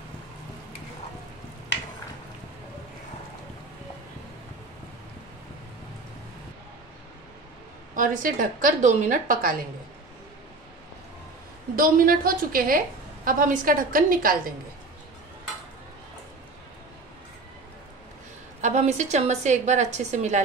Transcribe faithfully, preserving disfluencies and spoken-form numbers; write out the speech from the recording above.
और इसे ढककर दो मिनट पका लेंगे। दो मिनट हो चुके हैं। अब हम इसका ढक्कन निकाल देंगे। अब हम इसे चम्मच से एक बार अच्छे से मिला।